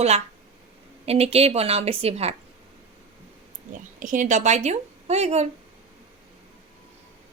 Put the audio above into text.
ক'লা এনেকেই বনাওঁ বেছিভাগ। এইখিনি দবাই দিওঁ, হৈ গ'ল।